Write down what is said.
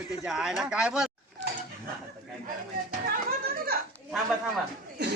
त्याच्या आईला काय बोल. थांबा थांबा.